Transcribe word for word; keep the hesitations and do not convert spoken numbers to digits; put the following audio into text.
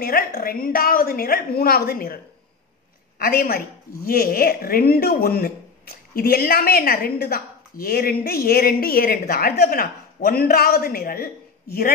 நிரல், ரெண்டாவது நிரல், மூணாவது நிரல். அதே மாதிரி ஏ ரெண்டு ஒன்று, இது எல்லாமே என்ன ரெண்டு தான். ஏ ரெண்டு ஏ ரெண்டு ஏ ரெண்டு தான். அடுத்து அப்படின்னா ஒன்றாவது நிரல், இரண்டாவது.